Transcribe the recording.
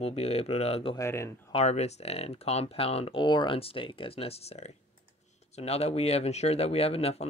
We'll be able to go ahead and harvest and compound or unstake as necessary. So now that we have ensured that we have enough on